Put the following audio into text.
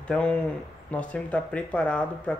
Então, nós temos que estar preparado para